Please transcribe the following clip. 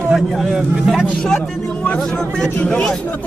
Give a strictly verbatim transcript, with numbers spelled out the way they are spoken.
Якщо ти не можеш робити дійсно.